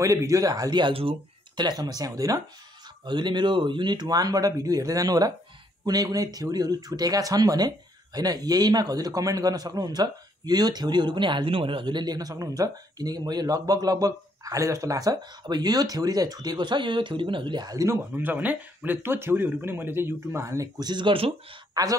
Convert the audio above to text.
मैले भिडियो चाहिँ हालिदिइहाल्छु, त्यसलाई समस्या हुँदैन। हजुरले मेरो युनिट 1बाट भिडियो हेर्दै जानु होला। कुनै कुनै थ्योरीहरू छुटेका छन् भने हैन यहीमा हजुरले कमेन्ट गर्न सक्नुहुन्छ, यो थ्योरीहरू पनि हालिदिनु भनेर हजुरले लेख्न सक्नुहुन्छ, किनकि मैले लगभग लगभग हाले जस्तो लाग्छ। अब यो थ्योरी चाहिँ छुटेको छ, यो थ्योरी पनि हजुरले हालिदिनु भन्नुहुन्छ भने मैले त्यो थ्योरीहरू पनि मैले चाहिँ युट्युबमा हाल्ने कोसिस गर्छु। आज।